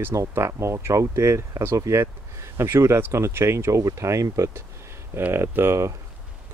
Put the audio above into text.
Is not that much out there as of yet. I'm sure that's going to change over time, but the